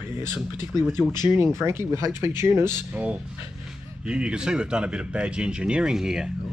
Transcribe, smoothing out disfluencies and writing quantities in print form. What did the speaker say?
Yes, and particularly with your tuning, Frankie, with HP Tuners. Oh, you can see we've done a bit of badge engineering here.